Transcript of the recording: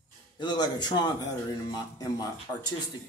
It looked like a Tron pattern in my artistic